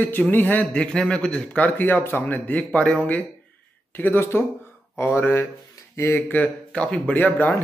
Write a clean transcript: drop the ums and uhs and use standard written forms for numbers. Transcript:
ये चिमनी है, देखने में कुछ इस प्रकार की आप सामने देख पा रहे होंगे। ठीक है दोस्तों, और ये एक काफ़ी बढ़िया ब्रांड।